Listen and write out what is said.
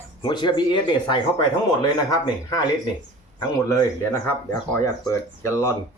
หัวเชื้อ BS เนี่ยใส่เข้าไปทั้งหมดเลยนะครับนี่5ลิตรนี่ทั้งหมดเลยเดี๋ยวนะครับเดี๋ยวขออนุญาตเปิดแกลลอน